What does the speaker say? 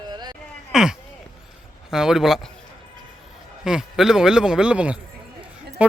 ஆ, ஓடி போகலாம். ம், வெளில போங்க, வெளில போங்க, வெளில போங்க.